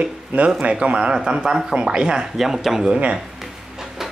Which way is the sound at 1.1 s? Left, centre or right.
Centre.